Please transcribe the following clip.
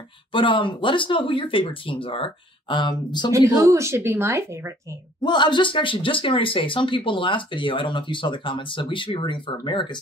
But let us know who your favorite teams are. Some people, who should be my favorite team? Well, I was just getting ready to say, some people in the last video, I don't know if you saw the comments, said we should be rooting for America's